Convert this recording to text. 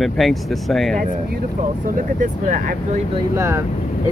It paints the sand. That's beautiful. So look at this one I really, really love.